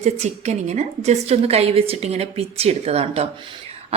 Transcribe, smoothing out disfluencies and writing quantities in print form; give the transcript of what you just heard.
Chicken ഇങ്ങനെ just ഒന്ന് കൈ വെച്ചിട്ട് ഇങ്ങനെ പിച്ചെടുത്തതാണ് കേട്ടോ.